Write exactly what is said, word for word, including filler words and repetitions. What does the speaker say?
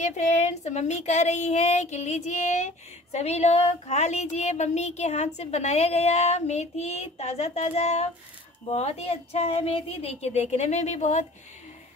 Friends, mummy कह रही है कि लीजिए सभी लोग खा लीजिए, मम्मी के हाथ से बनाया गया मेथी ताज़ा ताज़ा, बहुत ही अच्छा है मेथी। देखिए देखने में भी बहुत।